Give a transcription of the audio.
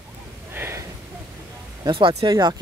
That's why I tell y'all,